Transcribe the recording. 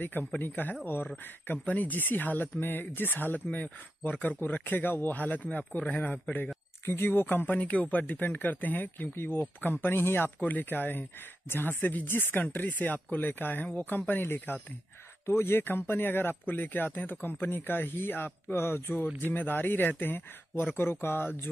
Company का है और कंपनी जिस हालत में वर्कर को रखेगा वो हालत में आपको रहना पड़ेगा, क्योंकि वो कंपनी के ऊपर डिपेंड करते हैं, क्योंकि वो कंपनी ही आपको लेके आए हैं। जहाँ से भी जिस कंट्री से आपको लेके आए हैं वो कंपनी लेके आते हैं। तो ये कंपनी अगर आपको लेके आते हैं तो कंपनी का ही आप जो जिम्मेदारी रहते हैं वर्करों का। जो।